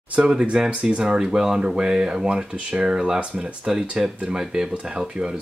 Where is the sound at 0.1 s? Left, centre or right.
Right.